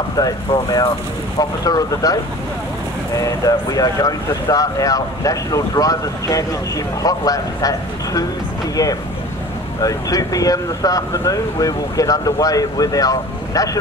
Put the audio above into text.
Update from our officer of the day, and we are going to start our National Drivers Championship hot lap at 2 p.m. So 2 p.m. this afternoon we will get underway with our National